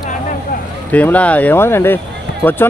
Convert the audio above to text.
టీంలో ఏమవుతుందండి వచ్చి.